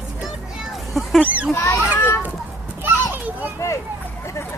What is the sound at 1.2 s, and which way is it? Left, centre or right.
Speech, centre.